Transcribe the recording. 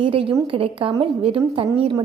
கீரையும் கிடைக்காமல் வெறும் தண்ணீர்.